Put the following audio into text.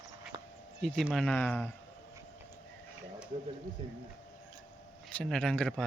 ఇది మన చిన్న రంగరపాలెం.